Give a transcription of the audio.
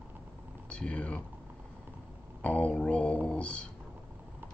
To all roles.